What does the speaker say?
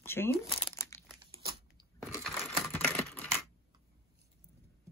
Chain.